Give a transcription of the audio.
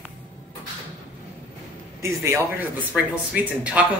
These are the elevators of the SpringHill Suites in Taco